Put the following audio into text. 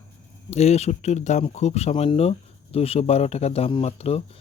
এই ওষুধটির দাম খুব সামান্য, 212 টাকা দাম মাত্র।